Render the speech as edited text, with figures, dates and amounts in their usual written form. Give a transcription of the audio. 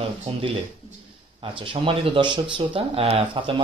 Phone দিলে। আচ্ছা, সম্মানিত দর্শক শ্রোতা, ফাতেমা।